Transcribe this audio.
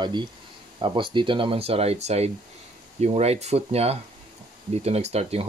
Body. Tapos dito naman sa right side, yung right foot niya, dito nag-start yung